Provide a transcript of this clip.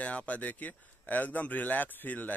यहाँ पर देखिए एकदम रिलैक्स फील।